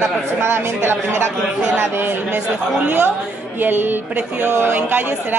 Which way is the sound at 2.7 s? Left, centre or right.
Right.